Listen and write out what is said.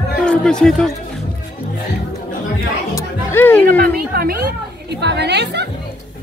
Ay, besito. Para mí y para Vanessa.